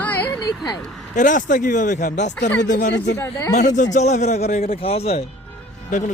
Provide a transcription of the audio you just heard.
এখানেই খাই। এ রাস্তা কিভাবে খান? রাস্তার মধ্যে মানুষজন চলাফেরা করে, এখানে খাওয়া যায়? এটা কোনো